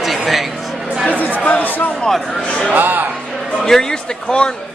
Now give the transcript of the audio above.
Things. Because it's by the salt water. Ah. You're used to corn.